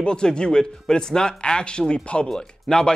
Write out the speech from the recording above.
able to view it, but it's not actually public. Now, by